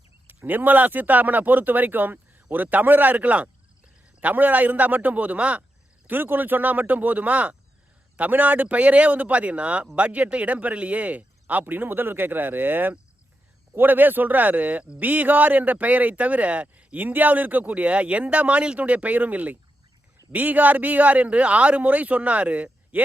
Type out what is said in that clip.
நிர்மலா சீதாராமனை பொறுத்த வரைக்கும் ஒரு தமிழராக இருக்கலாம். தமிழராக இருந்தால் மட்டும் போதுமா? திருக்குறள் சொன்னால் மட்டும் போதுமா? தமிழ்நாடு பெயரே வந்து பார்த்தீங்கன்னா பட்ஜெட்டில் இடம்பெறலையே அப்படின்னு முதல்வர் கேட்குறாரு. கூடவே சொல்றாரு, பீகார் என்ற பெயரை தவிர இந்தியாவில் இருக்கக்கூடிய எந்த மாநிலத்தினுடைய பெயரும் இல்லை. பீகார் பீகார் என்று 6 முறை சொன்னாரு.